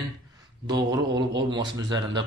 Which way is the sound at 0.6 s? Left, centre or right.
Centre.